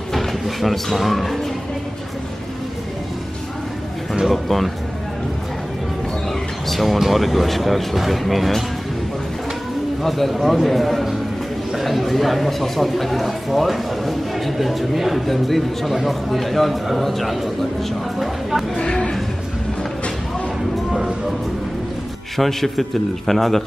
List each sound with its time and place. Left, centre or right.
0.1 s speech: centre
4.3 s a man's voice: centre
6.7 s a man's voice: centre
10.0 s a man's voice: centre
18.8 s a sound: left
22.4 s a man's voice: centre